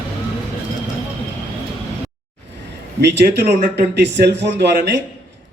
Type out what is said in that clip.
మీ చేతిలో ఉన్నటువంటి cell phone ద్వారానే.